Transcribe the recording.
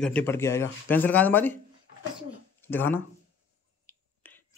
घंटे पढ़ के आएगा। पेंसिल कहाँ है तुम्हारी? दिखाना।